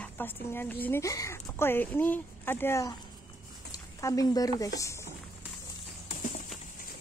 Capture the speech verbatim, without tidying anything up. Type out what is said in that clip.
Pastinya di sini. Oke, ini ada kambing baru guys.